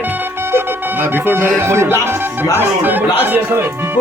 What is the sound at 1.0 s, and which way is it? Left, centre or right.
Speech, right.